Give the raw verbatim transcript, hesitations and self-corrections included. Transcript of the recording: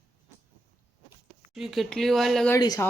કેટલી વાર લગાડી.